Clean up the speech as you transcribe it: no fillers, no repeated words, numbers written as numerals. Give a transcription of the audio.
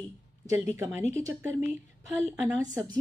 जल्दी कमाने के चक्कर में फल, अनाज, सब्जियों।